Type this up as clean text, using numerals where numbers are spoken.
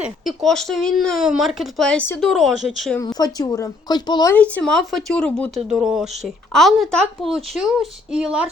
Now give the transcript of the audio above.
І коштує він в маркетплейсі дороже, ніж фатюри. Хоч по логіці мав фатюру бути дорожчий. Але так вийшло, і Large.